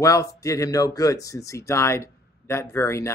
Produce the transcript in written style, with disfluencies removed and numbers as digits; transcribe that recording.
Wealth did him no good since he died that very night.